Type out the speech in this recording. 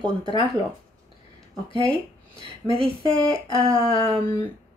Encontrarlo. ¿Ok? Me dice.